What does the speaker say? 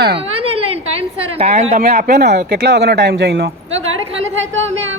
આવવાને લઈને time sir. Time તમે આપ્યો ને, કેટલા વાગ્યાનો ટાઈમ છે અહીંનો? તો ગાડી ખાલી થાય તો અમે.